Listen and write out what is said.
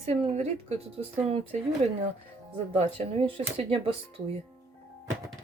Цим рідко, тут в основному це Юрина задача, але він щось сьогодні бастує.